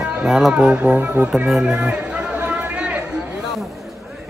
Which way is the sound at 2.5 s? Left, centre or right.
Centre.